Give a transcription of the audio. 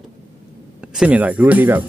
အဆင့်မြင့်သွားပြီ rule လေးပြောက်။